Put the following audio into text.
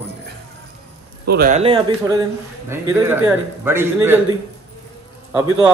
तो रह लें अभी थोड़े दिन। किधर की तैयारी? बड़ी इतनी जल्दी? अभी तो।